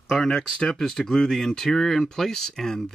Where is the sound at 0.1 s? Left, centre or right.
Centre.